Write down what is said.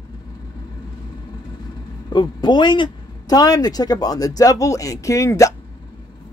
Boing! Time to check up on the devil and King.